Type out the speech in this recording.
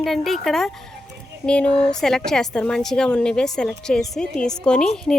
ఏంటంటే ఇక్కడ నేను సెలెక్ట్ చేస్తాను, మంచిగా ఉన్నవే సెలెక్ట్ చేసి తీసుకొని నేను.